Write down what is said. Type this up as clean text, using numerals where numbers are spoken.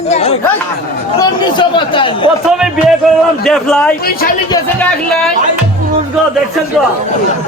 কোন মিছা কথা? প্রথমে বিয়ে করলাম ডেফলাই। ওই শালি গেছে রাখলাই। পুরুষ গো, দেখছেন তো?